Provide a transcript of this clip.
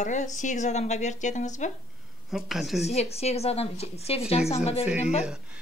Сегіз адамға берді дедіңіз бе? Қанша? Сегіз адам, сегіз жан санға берілген ба? Иә.